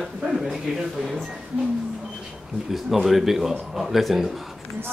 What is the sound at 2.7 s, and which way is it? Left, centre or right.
Speech, centre.